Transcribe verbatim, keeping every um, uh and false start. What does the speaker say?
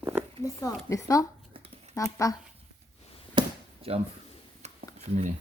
됐어. 됐어? 나 아빠. 점프. 주민이.